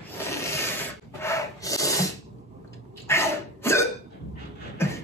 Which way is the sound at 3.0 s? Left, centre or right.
Centre.